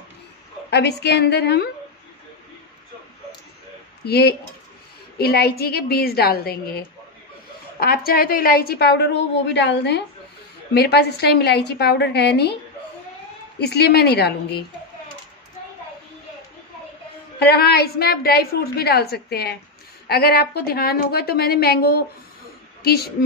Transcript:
अब इसके अंदर हम ये इलायची के बीज डाल देंगे। आप चाहे तो इलायची पाउडर हो वो भी डाल दें, मेरे पास इस टाइम इलायची पाउडर है नहीं इसलिए मैं नहीं डालूंगी। हाँ, इसमें आप ड्राई फ्रूट्स भी डाल सकते हैं। अगर आपको ध्यान होगा तो मैंने मैंगो की।